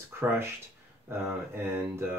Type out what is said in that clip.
Crushed, and